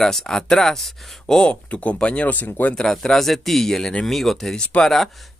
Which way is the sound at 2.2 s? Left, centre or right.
Left.